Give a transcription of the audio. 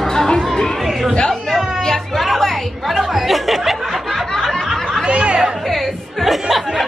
Nope, nope. Yes, run away. Run away. Yeah. Kiss.